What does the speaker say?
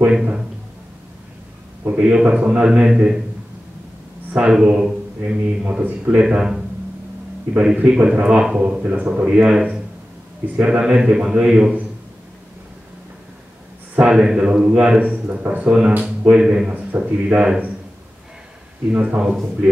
Cuenta, porque yo personalmente salgo en mi motocicleta y verifico el trabajo de las autoridades y ciertamente cuando ellos salen de los lugares, las personas vuelven a sus actividades y no estamos cumpliendo.